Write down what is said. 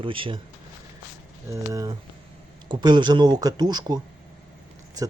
Короче, купили вже нову катушку. Це